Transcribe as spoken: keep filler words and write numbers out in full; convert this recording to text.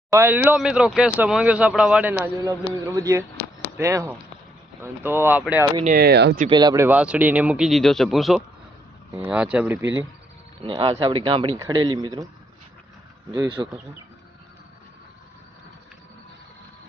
Hello મિત્રો, કેસો મંગેશ આપણા વાડે ના જો આપણે મિત્રો બધી ભેહો. અને તો આપણે આવીને સૌથી પહેલાં આપણે વાસળીને મૂકી દીધો છે ભૂસો. આ છે આપણી પીલી અને આ છે આપણી ગામડી ખડેલી મિત્રો, જોઈ શકો છો.